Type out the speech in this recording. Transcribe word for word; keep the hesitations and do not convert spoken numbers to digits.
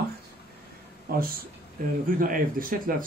Als uh, Ruud nou even de set laat.